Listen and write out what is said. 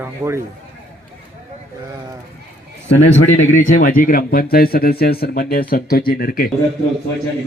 रांगोळी. सणसवाडी नगरीचे माजी ग्रामपंचायत सदस्य सन्मान्य संतोषजी नरके. नवरात्र उत्सवाच्या.